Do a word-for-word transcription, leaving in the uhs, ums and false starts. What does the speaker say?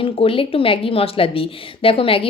করলে একটু ম্যাগি মশলা দিই। দেখো ম্যাগি।